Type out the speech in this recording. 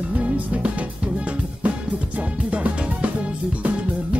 Misli koje sativa pozitivne.